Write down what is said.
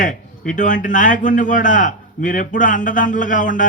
ఇటువంటి నాయకుడిని కూడా మీరు ఎప్పుడూ అండదండలుగా ఉండాలి.